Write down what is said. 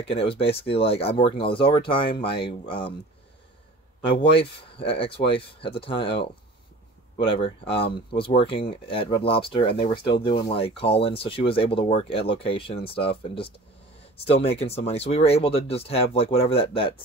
And it was basically like, I'm working all this overtime. My wife, ex-wife at the time, oh, whatever, was working at Red Lobster, and they were still doing like call-ins, so she was able to work at location and stuff, and just still making some money. So we were able to just have like whatever that